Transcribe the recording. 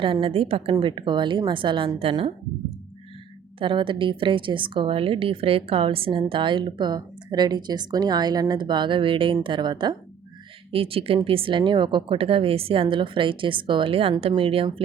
అన్నది పక్కన పెట్టుకోవాలి మసాలా అంతాను. తర్వాత డీప్ ఫ్రై చేసుకోవాలి. డీప్ ఫ్రై కావాల్సినంత ఆయిల్ రెడీ చేసుకొని ఆయిల్ అన్నది బాగా వేడైన తర్వాత ఈ చికెన్ పీసులన్నీ ఒక్కొక్కటిగా వేసి అందులో ఫ్రై చేసుకోవాలి. అంత మీడియం.